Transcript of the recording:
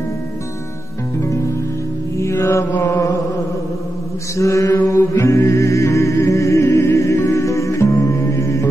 Ja vas ljubim.